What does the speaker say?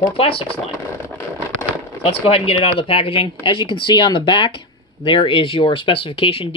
Classics line. Let's go ahead and get it out of the packaging. As you can see on the back, there is your specification